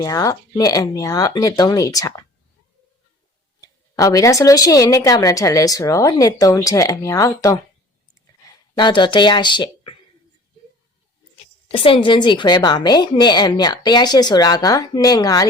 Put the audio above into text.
မြောက်2အမြောက်2 3 4 6ဟုတ်ပြီ။ဒါဆိုလို့ရှိရင်နှစ်ကဘယ်နှထပ်လဲဆိုတော့2 3ထပ်အမြောက်3နောက်တော့108တဆင့်ချင်းစီခွဲပါမယ်။2အမြောက်108ဆိုတာက2 5